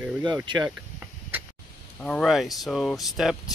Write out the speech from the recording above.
Here we go, check. All right, so step